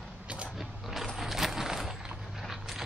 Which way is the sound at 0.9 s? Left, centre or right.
Centre.